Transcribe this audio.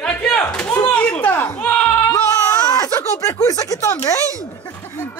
Aqui, ó! Sukita! Nossa, eu comprei com isso aqui também!